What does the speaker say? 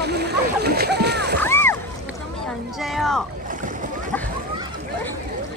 Tau me nyuam ntses os.